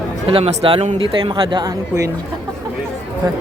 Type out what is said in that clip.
Hala, mas lalong hindi tayo makadaan, Queen.